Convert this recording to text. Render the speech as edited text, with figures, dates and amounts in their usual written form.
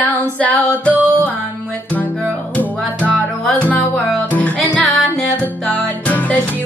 Down south, oh, I'm with my girl who I thought was my world, and I never thought that she.